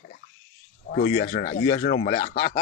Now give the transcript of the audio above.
不要约身了，约身没了。